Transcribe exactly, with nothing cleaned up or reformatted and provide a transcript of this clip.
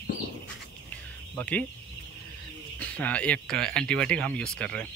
बाकी एक एंटीबायोटिक हम यूज़ कर रहे हैं।